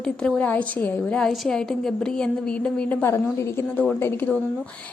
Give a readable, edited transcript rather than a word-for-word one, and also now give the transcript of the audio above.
ഇത്ര ഒരാഴ്ചയായിട്ടും ഗബ്രി എന്ന് വീണ്ടും വീണ്ടും പറഞ്ഞുകൊണ്ടിരിക്കുന്നത് കൊണ്ട് എനിക്ക് തോന്നുന്നു.